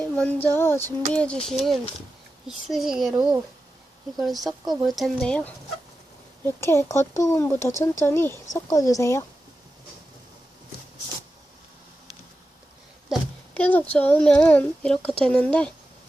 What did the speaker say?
먼저 준비해주신 이쑤시개로 이걸 섞어 볼 텐데요. 이렇게 겉부분부터 천천히 섞어주세요. 네, 계속 저으면 이렇게 되는데.